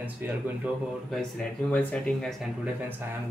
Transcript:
We are going to talk about guys Redmi mobile setting guys, and today friends I am